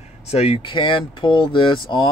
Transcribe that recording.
So you can pull this on.